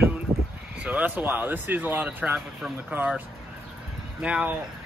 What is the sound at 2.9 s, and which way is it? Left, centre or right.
Speech, centre.